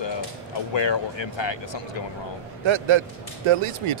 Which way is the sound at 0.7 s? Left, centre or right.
Left.